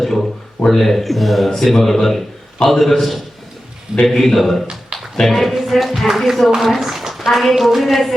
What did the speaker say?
ಒಳ್ಳೆ ಸಿನಿಮಾಗಳು ಬರಲಿ. All the best, Deadly Lover. Thank you. Thank you sir, thank you so much. ಹಾಗೆ ಗೋವಿಂದ.